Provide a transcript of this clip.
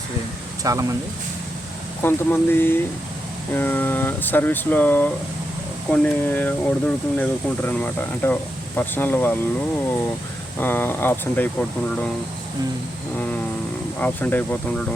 చాలామంది? కొంతమంది సర్వీస్లో కొన్ని ఒడిదుడుకులను ఎదుర్కొంటారు అనమాట. అంటే పర్సనల్ వాళ్ళు ఆబ్సెంట్ అయిపోతుండడం.